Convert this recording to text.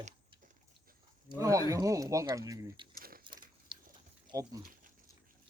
มันห้องยังหู้ป้องกันอยู่นี่ ครบ